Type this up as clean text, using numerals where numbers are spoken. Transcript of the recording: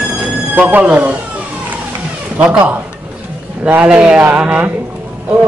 ¿Cuál era? La caja. Dale, ajá.